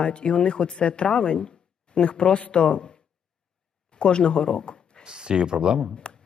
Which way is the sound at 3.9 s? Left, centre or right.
Left.